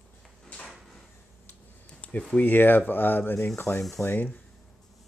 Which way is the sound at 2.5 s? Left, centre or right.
Left.